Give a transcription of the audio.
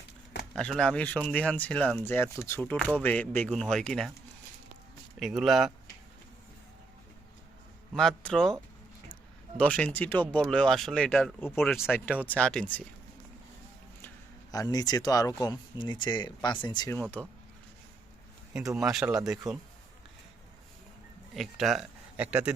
আসলে আমি সন্দিহান ছিলাম যে এত ছোট টবে বেগুন হয় কিনা। এগুলা মাত্র 10 ইঞ্চি টব বললেও আসলে এটার উপরের সাইডটা হচ্ছে 8 ইঞ্চি, আর নিচে তো আরও কম, নিচে 5 ইঞ্চির মতো। কিন্তু মাশাল্লাহ দেখুন, একটাতে।